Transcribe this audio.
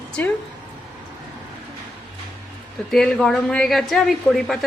তো তেল গরম হয়ে গেছে, আমি কারি পাতা।